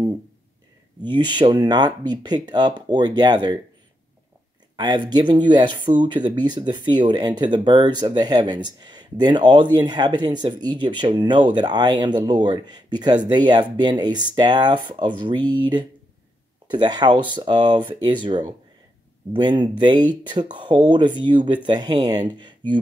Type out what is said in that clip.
You shall not be picked up or gathered. I have given you as food to the beasts of the field and to the birds of the heavens. Then all the inhabitants of Egypt shall know that I am the Lord, because they have been a staff of reed to the house of Israel. When they took hold of you with the hand, you